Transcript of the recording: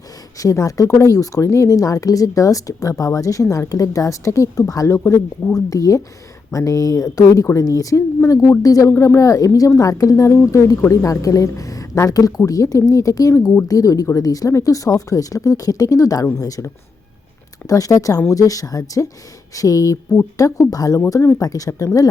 সে নারকেল কোড়া ইউজ করিনি, এমনি নারকেলের যে ডাস্ট পাওয়া যায় সেই নারকেলের ডাস্টটাকে একটু ভালো করে গুড় দিয়ে মানে তৈরি করে নিয়েছি। মানে গুড় দিয়ে যেমন করে আমরা এমনি যেমন নারকেল নাড়ু তৈরি করি নারকেল কুড়িয়ে, তেমনি এটাকেই আমি গুড় দিয়ে তৈরি করে দিয়েছিলাম। একটু সফট হয়েছিল, কিন্তু খেতে কিন্তু দারুণ হয়েছিল। তো সেটা চামচের সাহায্যে সেই পুরটা খুব ভালো মতন আমি পাটিসাপটার মধ্যে।